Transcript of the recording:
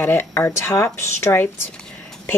At it, our top striped